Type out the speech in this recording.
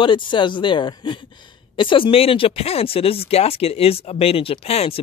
What it says there. It says made in Japan, so this gasket is made in Japan. So